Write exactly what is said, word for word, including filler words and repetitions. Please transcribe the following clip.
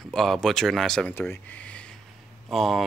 Uh, Butcher nine seven three. Um.